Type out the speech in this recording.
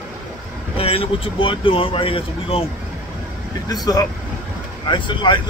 And what your boy doing right here. So we gonna pick this up nice and lightly.